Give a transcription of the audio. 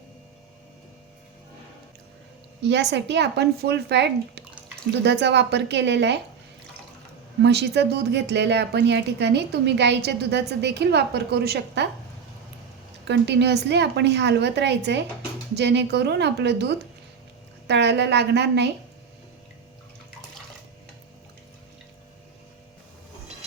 यासाठी आपण फुल फॅट दुधाचा वापर केलेला आहे. म्हशीचं दूध घेतलेलं आहे आपण या ठिकाणी. तुम्ही गाईच्या दुधाचा देखील वापर करू शकता. कंटिन्युअसली आपण हे हलवत राहायचं आहे, जेणेकरून आपलं दूध तळाला लागणार नाही.